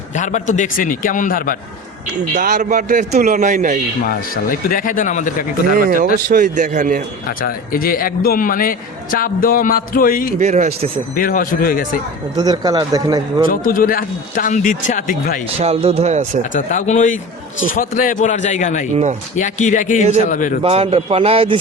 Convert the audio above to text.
ধারবাট তো দেখছেনই, কেমন ধারবাট? দাঁড় বাটের তুলনায় নাই। মাশাআল্লাহ, একটু দেখাই দেন আমাদের কাকে একটু হ্যাঁ, ধারবাটটা। অবশ্যই দেখা নিয়ে। আচ্ছা, এই যে একদম মানে চাপ দেওয়া মাত্রই বের হয়ে আসতেছে, বের হওয়া শুরু হয়ে গেছে। দুধের কালার দেখেন একদম, যত জোরে টান দিচ্ছে আতিক ভাই, শাল দুধ হয়ে আছে। আচ্ছা, তাও কোনো ওই সতরায় পড়ার জায়গা নাই, না। একই রেখে ইনশাআল্লাহ বের হচ্ছে। পানায়।